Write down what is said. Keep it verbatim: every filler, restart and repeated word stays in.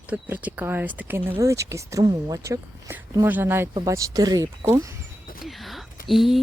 Тут протікає ось такий невеличкий струмочок. Тут можна навіть побачити рибку. І